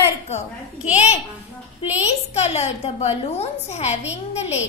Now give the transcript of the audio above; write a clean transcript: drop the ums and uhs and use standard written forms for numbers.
Curve. Okay. Please color the balloons having the